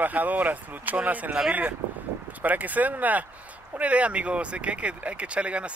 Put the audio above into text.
Trabajadoras, luchonas en la vida. Pues para que se den una idea, amigos, de que hay que echarle ganas.